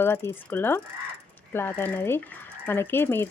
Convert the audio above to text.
తీసుకున్నాం క్లాత్ అనేది మనకి.